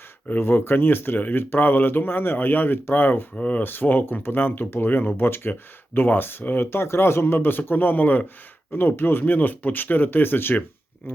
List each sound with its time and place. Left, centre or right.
0.3 s speech: left
3.3 s speech: left
3.6 s speech: left
6.7 s speech: left
8.7 s speech: left